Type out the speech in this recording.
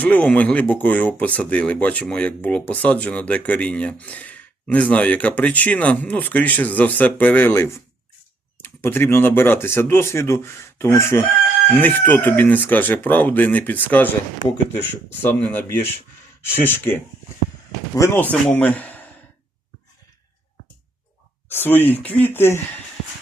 Можливо, ми глибоко його посадили. Бачимо, як було посаджено, де коріння. Не знаю, яка причина, ну, скоріше за все, перелив. Потрібно набиратися досвіду, тому що ніхто тобі не скаже правди, не підскаже, поки ти ж сам не наб'єш шишки. Виносимо ми свої квіти.